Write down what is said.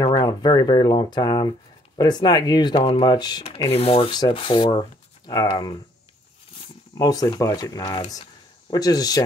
Around a very, very long time, but it's not used on much anymore except for mostly budget knives, which is a shame.